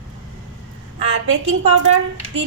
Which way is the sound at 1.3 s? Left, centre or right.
Right.